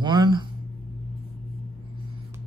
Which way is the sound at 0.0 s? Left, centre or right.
Centre.